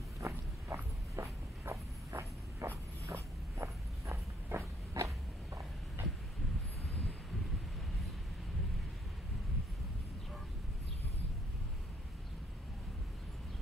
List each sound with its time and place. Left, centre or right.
0.2 s walk: right
3.1 s walk: right